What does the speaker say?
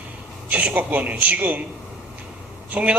최숙각 의원님, 지금 송민아.